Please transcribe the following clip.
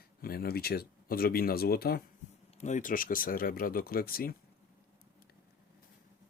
Mianowicie odrobina złota, no i troszkę srebra do kolekcji.